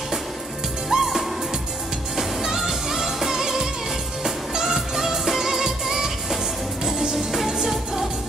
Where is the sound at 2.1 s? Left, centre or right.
Centre.